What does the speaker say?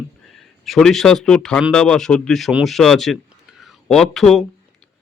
শরীর স্বাস্থ্য, ঠান্ডা বা সর্দির সমস্যা আছে। অর্থ।